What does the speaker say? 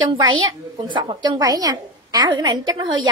Chân váy á, quần sọt hoặc chân váy nha. Áo thì cái này chắc nó hơi dài.